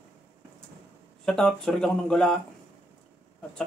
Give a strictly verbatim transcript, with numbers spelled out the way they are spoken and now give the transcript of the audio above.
Shout out Surigao ng Gala. At sa